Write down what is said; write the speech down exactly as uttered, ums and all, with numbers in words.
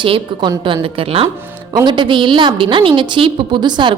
ஷேப்க்கு கொண்டு வந்துக்கலாம். உங்கள்கிட்ட இது இல்லை அப்படின்னா நீங்கள் சீப்பு புதுசாக இருக்கும்.